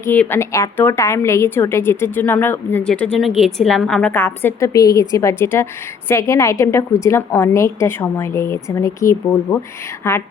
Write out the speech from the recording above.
কি মানে এত টাইম লেগেছে ওটা যেটার জন্য আমরা যেটার জন্য গিয়েছিলাম। আমরা কাপ সেট তো পেয়ে গেছি, বাট যেটা সেকেন্ড আইটেমটা খুঁজছিলাম অনেকটা সময় লেগেছে, মানে কি বলবো।